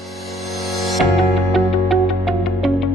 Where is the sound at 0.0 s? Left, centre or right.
Centre.